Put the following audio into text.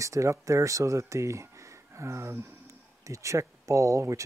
It up there so that the check ball, which